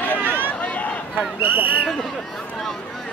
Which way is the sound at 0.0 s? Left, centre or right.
Left.